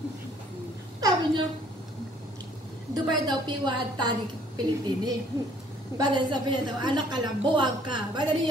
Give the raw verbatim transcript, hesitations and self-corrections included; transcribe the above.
Sabi niya, Dubai daw piwa at tani Pilipini. Badan sabi niya daw, anak ka lang, buwag ka. Badan.